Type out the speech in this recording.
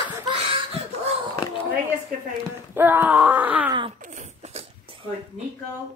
Reyes, ke favor. Could Nico.